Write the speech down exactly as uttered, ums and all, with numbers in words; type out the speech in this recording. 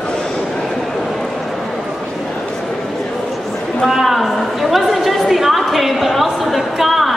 Wow, it wasn't just the ake, but also the ka.